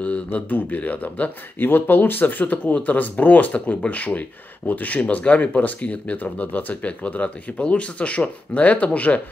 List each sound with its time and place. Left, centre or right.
0.0 s speech: left
1.7 s speech: left